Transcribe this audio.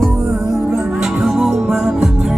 อะไรเข้ามา